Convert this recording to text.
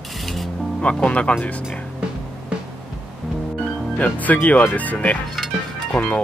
まあこんな感じですね。じゃあ次はですね、この